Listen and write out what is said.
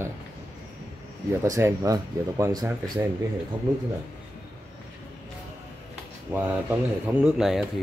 Giờ ta xem ha, giờ ta quan sát ta xem cái hệ thống nước thế nào. Và trong cái hệ thống nước này thì.